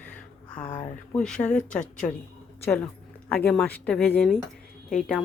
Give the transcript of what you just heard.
আর পুঁই শাকের চচ্চড়ি। চলো আগে মাছটা ভেজে নিই। এইটা।